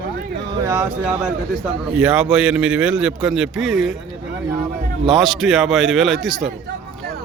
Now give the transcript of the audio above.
58,000 చెప్పుకొని చెప్పి లాస్ట్ 55,000 అయితే ఇస్తారు.